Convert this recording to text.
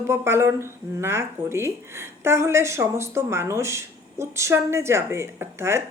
পালন না করি তাহলে সমস্ত মানুষ উৎসন্নে যাবে, অর্থাৎ।